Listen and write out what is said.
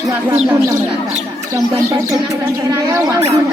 वाकून नमस्कार. 100 संख्या वाकून.